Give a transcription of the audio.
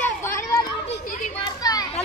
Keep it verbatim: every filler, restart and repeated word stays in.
बार बार उल्टी सीधी मारता है।